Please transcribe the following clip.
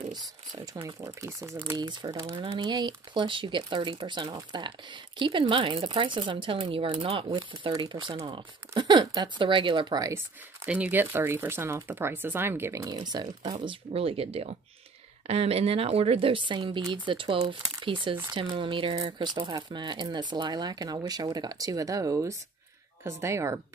So 24 pieces of these for $1.98, plus you get 30% off that. Keep in mind, the prices I'm telling you are not with the 30% off. That's the regular price. Then you get 30% off the prices I'm giving you. So that was a really good deal. And then I ordered those same beads, the 12 pieces, 10 millimeter crystal half matte in this lilac, and I wish I would have got two of those because they are